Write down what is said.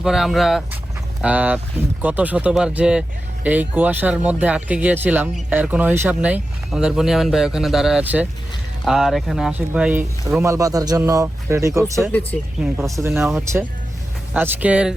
পরে আমরা কত শতবার যে এই কুয়াশার মধ্যে আটকে গিয়েছিলাম এর কোনো হিসাব নেই। আমাদের বনিয়ামিন ভাই ওখানে দাঁড়ায় আছে, আর এখানে আশিক ভাই রুমাল বাঁধার জন্য রেডি করছে, প্রস্তুতি নেওয়া হচ্ছে। আজকের।